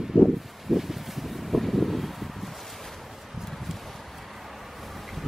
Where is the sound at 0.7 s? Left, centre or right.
Centre.